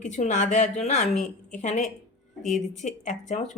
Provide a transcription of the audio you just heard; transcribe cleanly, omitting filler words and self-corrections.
কিছু না দেওয়ার জন্য আমি এখানে দিয়ে দিচ্ছি 1 চামচ।